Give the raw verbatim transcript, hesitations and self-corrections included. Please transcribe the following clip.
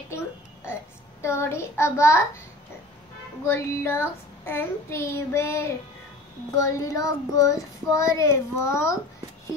A story about Goldilocks and Three Bears. Goldilocks goes for a walk. She